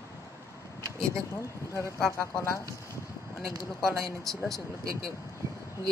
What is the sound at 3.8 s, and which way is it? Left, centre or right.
Speech, centre.